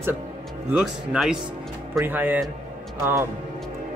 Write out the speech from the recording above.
Looks nice, pretty high end.